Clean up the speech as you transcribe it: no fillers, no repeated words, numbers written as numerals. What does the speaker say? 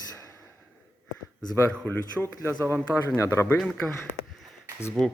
Зверху лючок для завантаження, драбинка збоку.